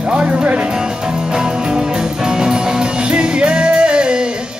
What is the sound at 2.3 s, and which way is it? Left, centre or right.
Music, centre.